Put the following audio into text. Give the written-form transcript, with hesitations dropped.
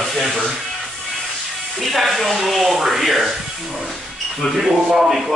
Stamper. He's actually owned a little over a year. So the people who follow me